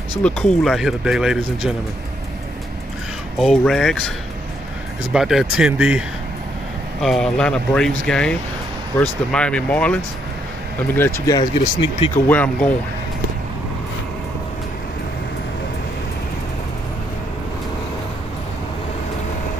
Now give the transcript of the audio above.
It's a little cool out here today, ladies and gentlemen. Old Rags. It's about to attend the Atlanta Braves game versus the Miami Marlins. Let me let you guys get a sneak peek of where I'm going.